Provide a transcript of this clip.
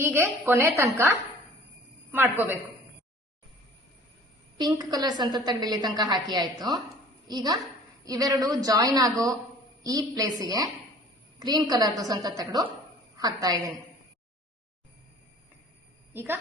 ಹೀಗೆ ಕೊನೆ ತನಕ ಮಾಡ್ಕೋಬೇಕು. ಪಿಂಕ್ ಕಲರ್ ಸಂತ ತಗಡು ಇಲ್ಲಿ ತನಕ ಹಾಕಿ ಆಯ್ತು. ಈಗ ಇವೆರಡು ಜಾಯಿನ್ ಆಗೋ ಈ ಪ್ಲೇಸಿಗೆ ಗ್ರೀನ್ ಕಲರ್ದು ಸಂತ ತಗಡು ಹಾಕ್ತಾ ಇದ್ದೀನಿ. ಈಗ.